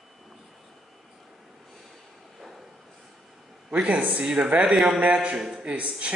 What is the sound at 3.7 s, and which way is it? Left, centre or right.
Speech, right.